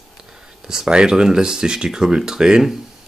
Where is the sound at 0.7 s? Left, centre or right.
Centre.